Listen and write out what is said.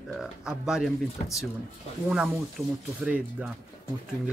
Ha varie ambientazioni, una molto molto fredda, molto inglese.